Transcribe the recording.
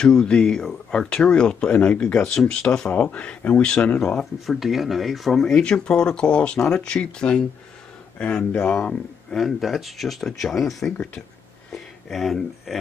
To the arterial, and I got some stuff out, and we sent it off for DNA from Ancient Protocols, not a cheap thing, and that's just a giant fingertip. And